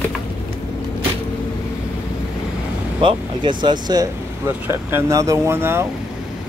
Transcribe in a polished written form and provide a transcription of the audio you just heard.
Well, I guess that's it. Let's check another one out.